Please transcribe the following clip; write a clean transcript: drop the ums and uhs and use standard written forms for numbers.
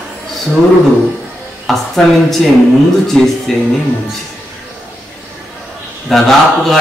సూర్యుడు అస్తమించే ముందు చేస్తేనే మంచిది. దాదాపుగా.